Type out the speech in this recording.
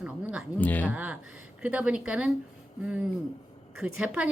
없는 거 아닙니까? 그러다 보니까는 그 재판이.